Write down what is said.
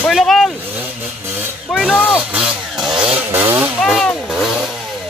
Boylo call! Boylo! Bang!